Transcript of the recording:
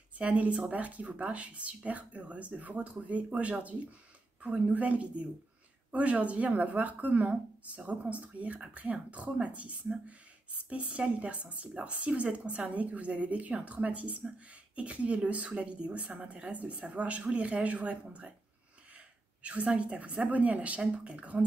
C'est Annelise Robert qui vous parle, je suis super heureuse de vous retrouver aujourd'hui pour une nouvelle vidéo. Aujourd'hui, on va voir comment se reconstruire après un traumatisme spécial hypersensible. Alors si vous êtes concerné, que vous avez vécu un traumatisme, écrivez-le sous la vidéo, ça m'intéresse de le savoir, je vous lirai, je vous répondrai. Je vous invite à vous abonner à la chaîne pour qu'elle grandisse.